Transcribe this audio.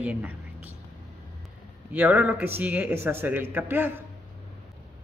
Llenar aquí. Y ahora lo que sigue es hacer el capeado.